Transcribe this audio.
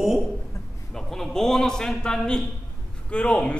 この棒の先端に袋を結